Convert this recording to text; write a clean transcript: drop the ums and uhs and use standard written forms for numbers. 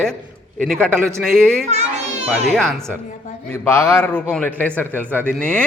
ఎన్ని కట్టలు వచ్చినాయి? 10 ఆన్సర్. మీ భాగాహార రూపంలో ఎట్లా వేస్తారు తెలుసా దీన్ని?